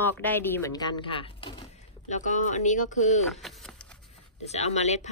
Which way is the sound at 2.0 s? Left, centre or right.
Left.